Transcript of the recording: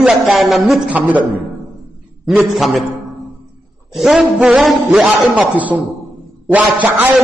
Yaqaana mid ka mida uu yidhi, mid ka mid xubbuhum lia'immati sunna waa jacayl.